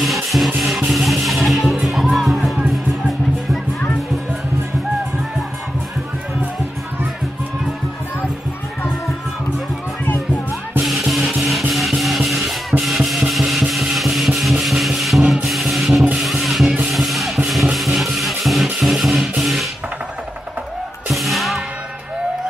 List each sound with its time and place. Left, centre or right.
0.0 s music: centre
10.0 s music: left
10.9 s music: centre
13.3 s wood: centre
13.9 s music: centre
21.1 s music: centre